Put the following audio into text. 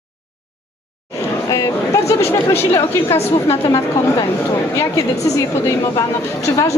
Bardzo byśmy prosili o kilka słów na temat konwentu. Jakie decyzje podejmowano? Czy ważne